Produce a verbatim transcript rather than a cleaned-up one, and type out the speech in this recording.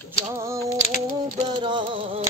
जाऊं बराबर।